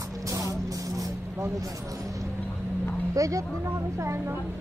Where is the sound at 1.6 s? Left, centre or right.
Right.